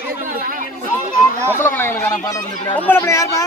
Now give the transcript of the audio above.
பொம்பளை பிள்ளைங்களுக்கான பாட்டு. பொம்பளை பிள்ளை யாருப்பா?